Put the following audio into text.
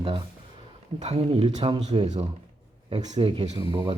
당연히 1차 함수에서 x의 계수는 뭐가